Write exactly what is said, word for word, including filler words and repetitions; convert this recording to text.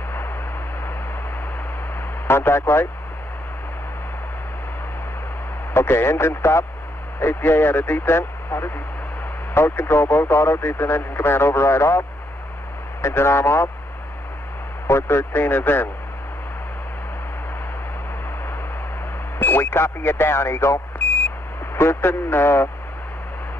Contact light. Okay, engine stop. A C A at a detent. Mode control both auto, descent engine command override off. Engine arm off. four thirteen is in. We copy you down, Eagle. Houston, uh,